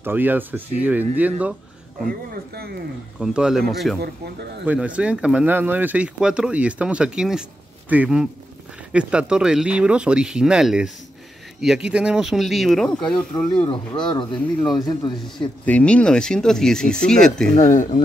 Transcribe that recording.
Todavía se sigue vendiendo con toda la emoción. Bueno, estoy en Camaná 964 y estamos aquí en esta torre de libros originales. Y aquí tenemos un libro. Acá hay otro libro raro de 1917. De 1917.